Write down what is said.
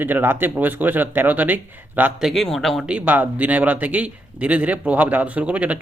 যেটা রাতে প্রবেশ করবে সেটা 13 তারিখ রাত থেকেই মোটামুটি বা দিনের বেলা থেকেই ধীরে ধীরে প্রভাব দেখাতে শুরু করবে, যেটা।